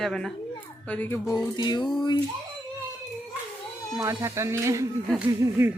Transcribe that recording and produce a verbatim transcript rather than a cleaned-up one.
যাবে না। ওইদিকে বৌদি ওই মা ঝাঁটা নিয়ে।